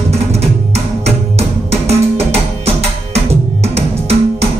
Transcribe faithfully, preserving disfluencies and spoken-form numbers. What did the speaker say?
(no speech)